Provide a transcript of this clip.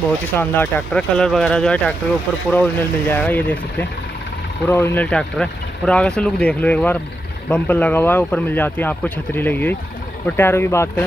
बहुत ही शानदार ट्रैक्टर है। कलर वगैरह जो है ट्रैक्टर के ऊपर पूरा ओरिजिनल मिल जाएगा, ये देख सकते हैं पूरा ओरिजिनल ट्रैक्टर है। और आगे से लुक देख लो एक बार, बम्पर लगा हुआ है, ऊपर मिल जाती है आपको छतरी लगी हुई। और टायरों की बात करें।